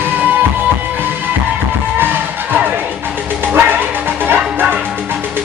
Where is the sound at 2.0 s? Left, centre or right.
Right.